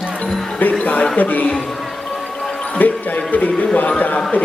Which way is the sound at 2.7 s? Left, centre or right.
Left.